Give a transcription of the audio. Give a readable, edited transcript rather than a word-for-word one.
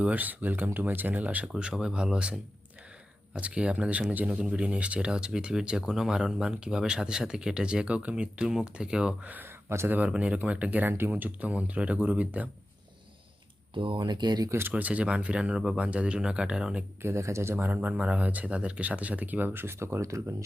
Viewers, welcome to my channel. আশা করি সবাই ভালো আছেন। আজকে আপনাদের সামনে যে নতুন ভিডিও নিয়ে এসেছি, এটা হচ্ছে পৃথিবীর যে কোনো মারণ বান কীভাবে সাথে সাথে কেটে যে কাউকে মৃত্যুর মুখ থেকেও বাঁচাতে পারবেন, এরকম একটা গ্যারান্টিযুক্ত মন্ত্র, এটা গুরুবিদ্যা। তো অনেকে রিকোয়েস্ট করেছে যে বান ফিরানোর বা বান জাদুটুনা কাটার, অনেককে দেখা যায় যে মারণ বান মারা হয়েছে, তাদেরকে সাথে সাথে কীভাবে সুস্থ করে তুলবেন।